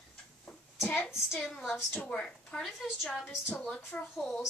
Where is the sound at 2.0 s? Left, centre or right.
Centre.